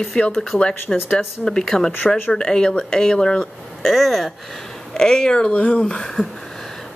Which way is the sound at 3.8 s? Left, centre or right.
Centre.